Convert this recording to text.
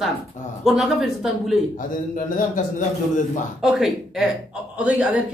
War maa ka fiirsataan buu leeyahay. Hada nidaamkaas nidaam dowladeed ma aha. Okay, odayga adeerka.